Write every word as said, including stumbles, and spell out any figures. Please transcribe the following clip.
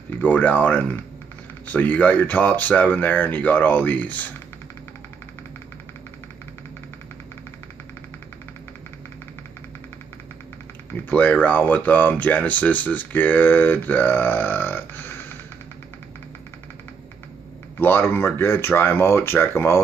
If you go down and so you got your top seven there, and you got all these. You play around with them. Genesis is good. Uh, a lot of them are good. Try them out. Check them out.